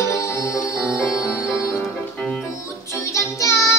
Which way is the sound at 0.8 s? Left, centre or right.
Centre.